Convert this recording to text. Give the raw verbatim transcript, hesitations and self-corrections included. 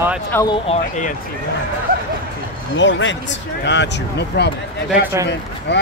Uh, it's L O R A N T. Laurent. Got you. No problem. I got you, Thanks, man. man. All right.